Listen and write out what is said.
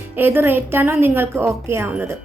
ഏത് റേറ്റാണോ നിങ്ങൾക്ക് ഓക്കെ ആവുന്നത്.